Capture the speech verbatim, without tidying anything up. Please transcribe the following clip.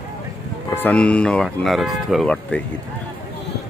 प्रसन्न वाटणारं स्थळ वाटतंय इथं.